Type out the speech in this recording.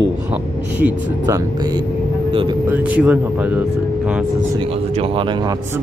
5号汐止站北6点27分所开车子，刚刚是4:29号电话。